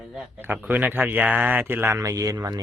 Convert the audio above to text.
ขอบคุณนะครับยายที่หลานมาเยี่ยมวันนี้.